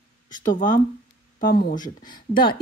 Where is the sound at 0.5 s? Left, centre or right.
Left.